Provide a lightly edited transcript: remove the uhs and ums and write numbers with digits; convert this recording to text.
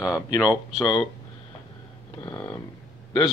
You know, so there's